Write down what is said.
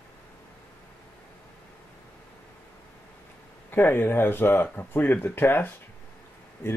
Okay, it has completed the test. It